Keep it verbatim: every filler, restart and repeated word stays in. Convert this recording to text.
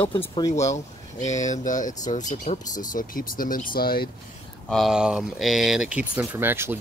Opens pretty well, and uh, it serves their purposes. So it keeps them inside, um, and it keeps them from actually